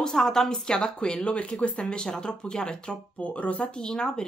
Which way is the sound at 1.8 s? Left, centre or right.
Left.